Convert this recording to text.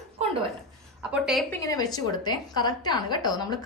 കൊണ്ടുവരാം. അപ്പോൾ ടേപ്പ് ഇങ്ങനെ വെച്ച് കൊടുത്തേ, കറക്റ്റ് ആണ് കേട്ടോ. നമ്മൾ.